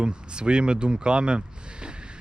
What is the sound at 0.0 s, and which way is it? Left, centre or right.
Speech, right.